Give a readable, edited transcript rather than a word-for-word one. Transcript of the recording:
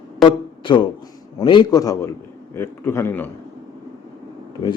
কথ্য অনেক কথা বলবে, একটুখানি নয়। তুমি।